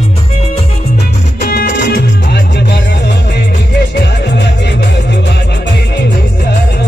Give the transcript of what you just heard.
आज मरणो में DJ star वाजे, जुवान बैली हुशार.